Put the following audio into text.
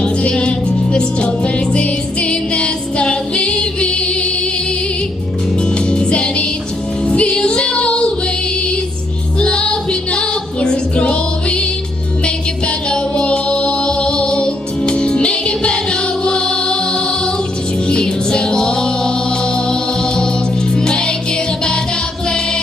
They stop existing and start living. Then it feels always love enough for growing. Make a better world, make a better world. Heal the world, make it a better place.